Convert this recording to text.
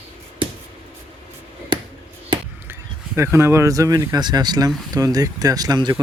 এখন আবার জমির কাছে আসলাম, তো দেখতে আসলাম যে।